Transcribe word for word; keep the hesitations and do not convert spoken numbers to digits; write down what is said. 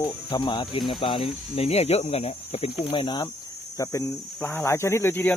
ทำหมากินนะปลาในในเนี้ยเยอะเหมือนกันนะจะเป็นกุ้งแม่น้ำจะเป็นปลาหลายชนิดเลยทีเดียว